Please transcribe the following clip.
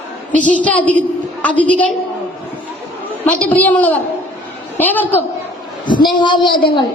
വിശിഷ്ട അതിഥികൾ, മറ്റ് പ്രിയമുള്ളവർ, ഏവർക്കും സ്നേഹാഭിവാദ്യങ്ങൾ.